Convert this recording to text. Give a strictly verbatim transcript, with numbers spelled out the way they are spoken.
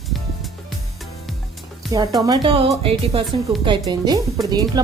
Yeah, tomato eighty percent cook అయిపోయింది. ఇప్పుడు దీంట్లో.